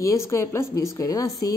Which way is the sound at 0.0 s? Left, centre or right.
Left.